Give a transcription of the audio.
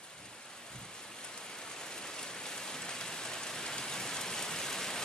(no speech)